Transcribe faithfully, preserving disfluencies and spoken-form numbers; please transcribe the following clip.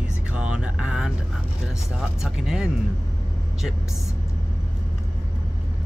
Music on, and I'm gonna start tucking in. Chips.